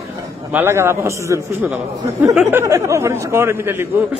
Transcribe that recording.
Μαλάκα, θα πάω στους Δελφούς μετά. Έχω βρει σκορ ημιτελικού.